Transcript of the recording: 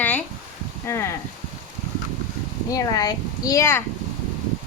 ไหน นี่อะไร เกียร์